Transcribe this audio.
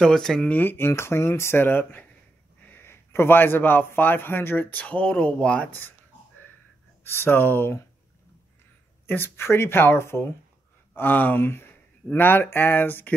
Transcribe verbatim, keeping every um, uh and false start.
So it's a neat and clean setup. Provides about five hundred total watts. So it's pretty powerful. Um, not as good.